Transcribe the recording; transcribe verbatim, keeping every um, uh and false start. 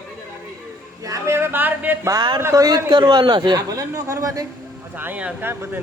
અમે હવે બાર બે બાર તો ઈ જ કરવાના છે. ભલે ન કરવા દે. અચ્છા, અહીંયા કાંઈ બધે.